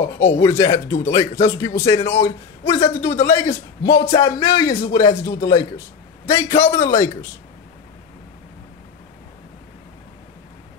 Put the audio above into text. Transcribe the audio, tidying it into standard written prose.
Oh, what does that have to do with the Lakers? That's what people saying in the audience. What does that have to do with the Lakers? Multi-millions is what it has to do with the Lakers. They cover the Lakers.